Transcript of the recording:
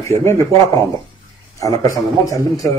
Infirmer mais pour apprendre. أنا personnellement تعلمت.